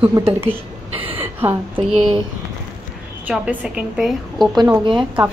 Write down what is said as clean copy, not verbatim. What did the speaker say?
मैं डर गई। हाँ, तो ये 24 सेकंड पे ओपन हो गया है। काफ़ी।